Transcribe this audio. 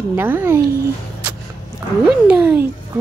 Night. Good night.